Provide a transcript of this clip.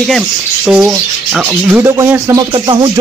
ठीक है, तो वीडियो को यहाँ समाप्त करता हूँ।